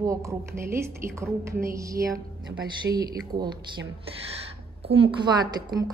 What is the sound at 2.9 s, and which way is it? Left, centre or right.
Speech, right.